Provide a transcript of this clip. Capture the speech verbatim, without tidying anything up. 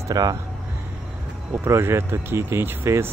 Mostrar o projeto aqui que a gente fez.